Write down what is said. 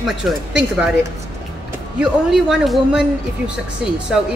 Matured. Think about it. You only want a woman if you succeed. So.